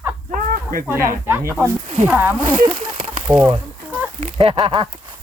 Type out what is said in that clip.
บ่ได้จักคนหามือ โอ้ย